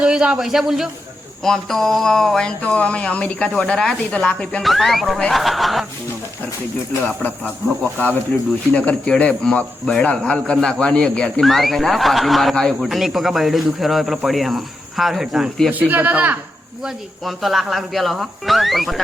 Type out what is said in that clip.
જોઈએ તો આ પૈસા બોલજો. આમ તો એમ તો અમે અમેરિકાથી ઓર્ડર આવ્યા હતા, એ તો લાખ રૂપિયાનો પટાયા પરો હે. તરકે જો એટલે આપણા ભાગમાં કોક આવે, પેલી ડોશી નકર ચેડે બૈડા લાલ કરી નાખવાની, ઘેરથી માર ખાઈને આવે, પાછી માર ખાય ખોટી. અને એક પકા બૈડો દુખેરો હોય, પેલો પડ્યો એમાં. હાર હેઠ. શું ઊંધી એક્ટિંગ કરતા કહેતા હતા બુઆજી? આમ તો લાખ લાખ રૂપિયા લો હો, પણ 50.